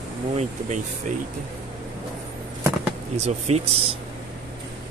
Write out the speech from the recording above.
Muito bem feita. Isofix.